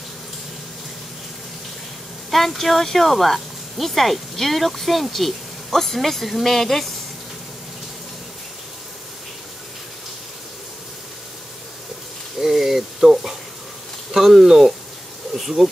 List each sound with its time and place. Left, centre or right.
2.3 s speech: centre
12.4 s speech: centre